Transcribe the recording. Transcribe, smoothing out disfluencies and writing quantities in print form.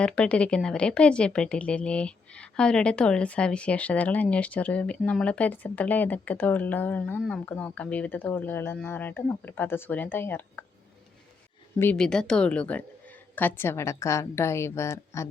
ഏർപ്പെട്ടിരിക്കുന്നവരെ പരിചയപ്പെട്ടില്ലേ? അവരുടെ തൊഴിൽ സവിശേഷതകൾ അന്വേഷിച്ചറിയൂ. നമ്മളെ പരിസരത്തുള്ള ഏതൊക്കെ തൊഴിലുകളാണ് നമുക്ക് നോക്കാം. വിവിധ തൊഴിലുകളെന്ന് പറഞ്ഞിട്ട് നമുക്കൊരു പദസൂര്യൻ തയ്യാറാക്കാം. വിവിധ തൊഴിലുകൾ: കച്ചവടക്കാർ, ഡ്രൈവർ.